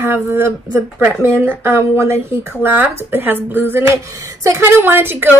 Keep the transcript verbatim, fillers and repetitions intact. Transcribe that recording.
Have the, the Bretman um, one that he collabed. It has blues in it. So I kind of wanted to go